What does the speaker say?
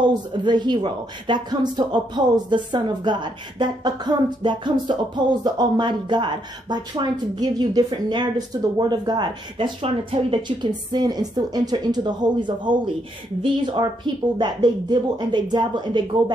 The hero, that comes to oppose the Son of God, that comes to oppose the Almighty God by trying to give you different narratives to the Word of God, that's trying to tell you that you can sin and still enter into the holies of holy. These are people that they dibble and they dabble and they go back.